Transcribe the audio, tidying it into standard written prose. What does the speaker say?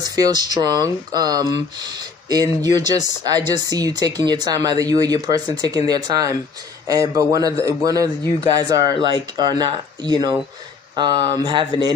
Feel strong. And I just see you taking your time, either you or your person taking their time. But one of you guys are not, you know, having